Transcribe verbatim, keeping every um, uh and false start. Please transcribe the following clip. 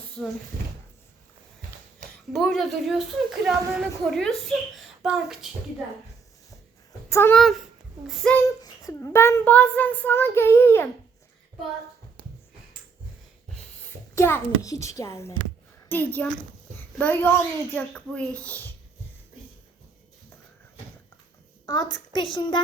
Burada duruyorsun, krallığını koruyorsun. Ben küçük gider. Tamam. Sen ben bazen sana geleyim. Ba- gelme, hiç gelme. Diyeceğim. Böyle olmayacak bu iş. Artık peşinden.